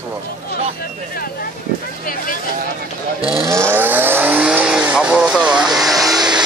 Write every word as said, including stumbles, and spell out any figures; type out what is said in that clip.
Var. Aborota var.